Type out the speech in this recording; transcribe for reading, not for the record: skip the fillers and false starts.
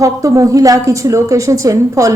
ভক্ত মহিলা কিছু লোক এসেছেন ফল।